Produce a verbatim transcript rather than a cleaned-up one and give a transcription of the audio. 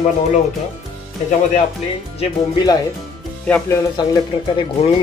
बनवलं होतं. त्याच्यामध्ये आपले जे बोंबील आहेत ते आपल्याला चांगल्या प्रकारे घोळून.